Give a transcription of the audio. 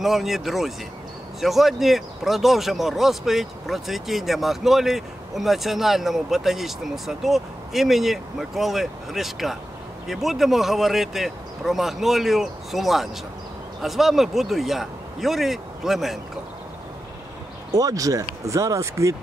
Шановні друзі, сьогодні продовжимо розповідь про цвітіння магнолій у Національному ботанічному саду імені Миколи Гришка. І будемо говорити про магнолію Суланжа. А з вами буду я, Юрій Клименко. Отже, зараз квітує.